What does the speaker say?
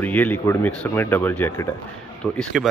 ये liquid mixer में double jacket है। तो इसके बारे।